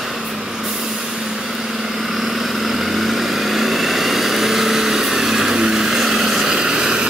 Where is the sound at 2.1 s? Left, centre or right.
Centre.